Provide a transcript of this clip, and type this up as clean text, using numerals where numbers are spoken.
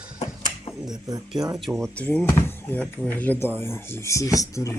ДП5, от він як виглядає зі всіх сторін.